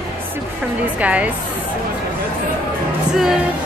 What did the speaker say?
Soup from these guys.